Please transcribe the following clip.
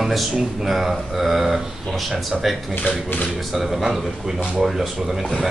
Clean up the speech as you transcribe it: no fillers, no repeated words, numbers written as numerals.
Nessuna conoscenza tecnica di quello di cui state parlando, per cui non voglio assolutamente.